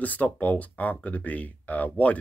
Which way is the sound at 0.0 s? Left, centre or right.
Left.